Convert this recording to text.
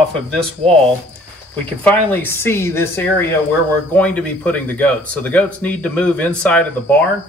Off of this wall, we can finally see this area where we're going to be putting the goats. So the goats need to move inside of the barn.